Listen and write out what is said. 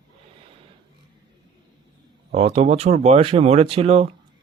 অত বছর বয়সে মরেছিল।